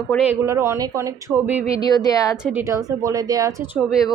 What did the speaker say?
করে। এগুলোরও অনেক অনেক ছবি ভিডিও দেওয়া আছে, ডিটেলসে বলে দেওয়া আছে ছবি। এবং